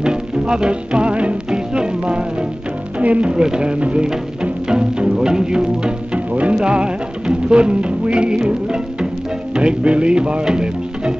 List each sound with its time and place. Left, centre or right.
0.0 s music: centre